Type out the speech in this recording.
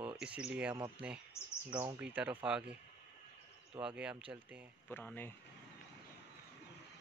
तो इसीलिए हम अपने गांव की तरफ आ गए। तो आगे हम चलते हैं पुराने।